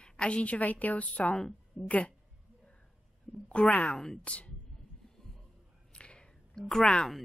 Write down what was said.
A gente vai ter o som G. Ground. Ground.